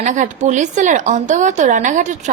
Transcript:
Ranaghat police জেলার অন্তর্গত রানাঘাটের।